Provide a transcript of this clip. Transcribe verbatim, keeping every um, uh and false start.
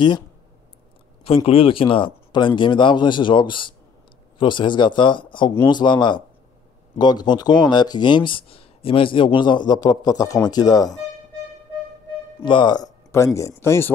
E foi incluído aqui na Prime Game da Amazon esses jogos para você resgatar, alguns lá na G O G ponto com, na Epic Games, e, mais, e alguns da, da própria plataforma aqui da, da Prime Game. Então é isso.